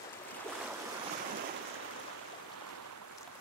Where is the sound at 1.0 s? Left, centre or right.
Right.